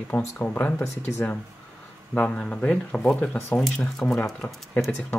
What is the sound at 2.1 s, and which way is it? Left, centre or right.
Speech, centre.